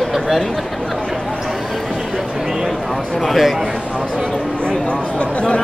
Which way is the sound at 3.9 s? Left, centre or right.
Right.